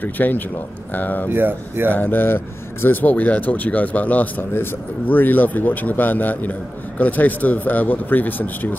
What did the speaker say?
Change a lot. And because it's what we talked to you guys about last time. It's really lovely watching a band that, you know, got a taste of what the previous industry was.